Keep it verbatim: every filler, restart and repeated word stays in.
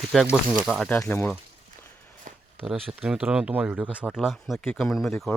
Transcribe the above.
ते पॅक बसून जातं आट्या असल्यामुळं. तर शेतकरी मित्रांनो, तुम्हाला व्हिडिओ कसा वाटला नक्की कमेंटमध्ये कळवा.